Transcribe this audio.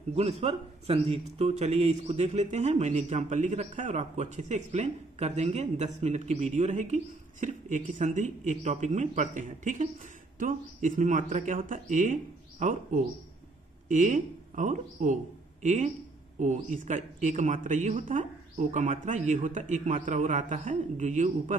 गुण स्वर संधि। तो चलिए इसको देख लेते हैं। मैंने एग्जाम्पल लिख रखा है और आपको अच्छे से एक्सप्लेन कर देंगे। 10 मिनट की वीडियो रहेगी, सिर्फ एक ही संधि एक टॉपिक में पढ़ते हैं, ठीक है। तो इसमें मात्रा क्या होता है, ए और ओ, ए और ओ, ए ओ। इसका ए का मात्रा ये होता है, ओ का मात्रा ये होता है, एक मात्रा और आता है जो ये ऊपर।